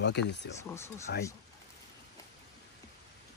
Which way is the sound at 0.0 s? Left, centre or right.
Left.